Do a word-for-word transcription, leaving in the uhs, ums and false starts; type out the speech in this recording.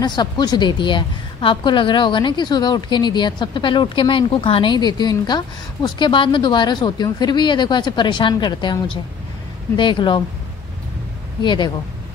सब कुछ दे दिया है। आपको लग रहा होगा ना कि सुबह उठ के नहीं दिया, सबसे पहले उठ के मैं इनको खाना ही देती हूँ इनका, उसके बाद मैं दोबारा सोती हूँ। फिर भी ये देखो ऐसे परेशान करते हैं मुझे, देख लो ये देखो।